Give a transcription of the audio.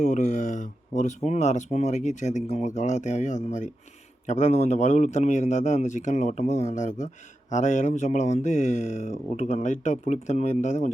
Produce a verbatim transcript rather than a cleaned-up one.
ஒரு ஒரு ஸ்பூன் அரை ஸ்பூன் வரைக்கும் சேர்த்துக்கோங்க, உங்களுக்கு எவ்வளோ தேவையோ அந்த மாதிரி. அப்போ தான் அந்த கொஞ்சம் வழுவழுப்புத்தன்மை இருந்தால் தான் அந்த சிக்கனில் ஒட்டும் போது நல்லாயிருக்கும். அரை எலுமிச்சம்பழம் வந்து விட்டுக்கணும். லைட்டாக புளிப்புத்தன்மை இருந்தால் தான் கொஞ்சம்.